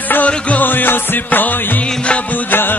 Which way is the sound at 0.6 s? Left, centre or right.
Left.